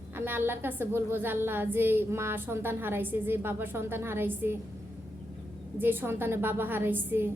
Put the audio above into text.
আমি আল্লাহর কাছে বলবো যে আল্লাহ, যে মা সন্তান হারাইছে, যে বাবা সন্তান হারাইছে, যে সন্তানের বাবা হারাইছে।